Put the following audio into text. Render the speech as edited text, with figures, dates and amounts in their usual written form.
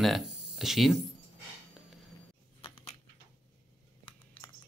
أنا اشيل.